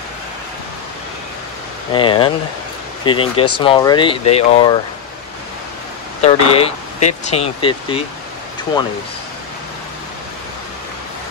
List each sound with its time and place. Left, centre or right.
1.9 s speech: centre
6.2 s speech: centre